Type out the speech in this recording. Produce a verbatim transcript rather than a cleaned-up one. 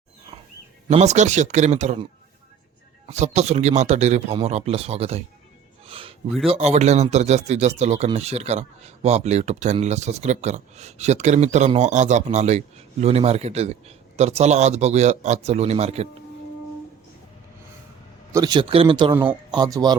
नमस्कार शेतकरी मित्रांनो, सप्तशृंगी माता डेअरी फार्मवर आपलं स्वागत आहे. व्हिडिओ आवडल्यानंतर जास्तीत जास्त लोकांना शेअर करा व आपल्या यूट्यूब चॅनलला सबस्क्राईब करा. शेतकरी मित्रांनो, आज आपण आलो आहे लोणी मार्केट येथे. तर चला, आज बघूया आजचं लोणी मार्केट. तर शेतकरी मित्रांनो, आज वार.